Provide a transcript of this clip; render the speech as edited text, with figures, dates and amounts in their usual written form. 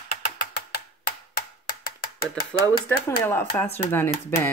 But the flow is definitely a lot faster than it's been.